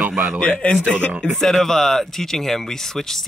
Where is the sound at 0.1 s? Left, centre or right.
Centre.